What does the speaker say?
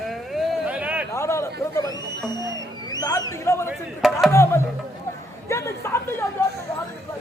நாடாள பிறந்தவன் இந்நாட்டு இளவரசன் என்று காணாமல் என்னை சாட்டையால் வேட்டையாடுகிறாய்.